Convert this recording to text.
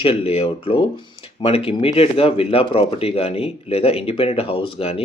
లేఅవుట్లో మనకి ఇమ్మీడియట్గా విల్లా ప్రాపర్టీ కానీ లేదా ఇండిపెండెంట్ హౌస్ కానీ.